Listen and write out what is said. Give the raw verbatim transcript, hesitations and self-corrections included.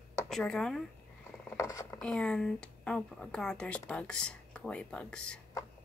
Dragon. And, oh god, there's bugs. Go away, bugs.